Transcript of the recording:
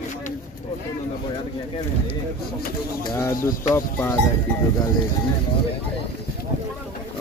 Gado topado aqui do Galeguinho.